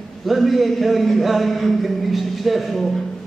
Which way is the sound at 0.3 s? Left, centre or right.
Centre.